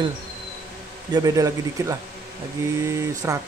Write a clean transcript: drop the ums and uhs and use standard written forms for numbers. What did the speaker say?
Dia beda lagi dikit lah, lagi 100.